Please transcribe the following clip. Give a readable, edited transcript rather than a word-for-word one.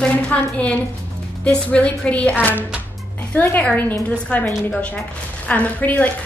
They're gonna come in this really pretty, I feel like I already named this color, but I need to go check. A pretty like